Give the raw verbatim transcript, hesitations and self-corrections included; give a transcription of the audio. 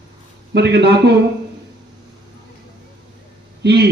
మరి ఇక నాకు ఈ.